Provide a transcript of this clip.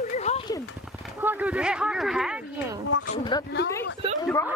You're hacking. Flacco, there's a hacker hacking. Bro.